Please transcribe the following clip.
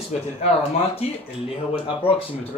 نسبة ال error مالتي اللي هو ال approximate.